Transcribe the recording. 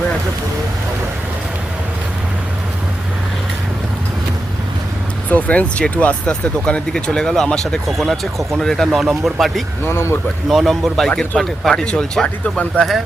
আছে পুরো। তো ফ্রেন্ডস, জেঠু আস্তে আস্তে দোকানের দিকে চলে গেল। আমার সাথে খোকন আছে। খোকনের এটা 9 নম্বর পার্টি। 9 নম্বর পার্টি। 9 নম্বর বাইকের পার্টি চলছে। পার্টি তো বানতা হ্যাঁ।